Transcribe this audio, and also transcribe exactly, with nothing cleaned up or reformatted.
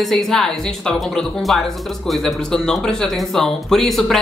dezesseis reais. Gente, eu tava comprando com várias outras coisas, é por isso que eu não prestei atenção. Por isso,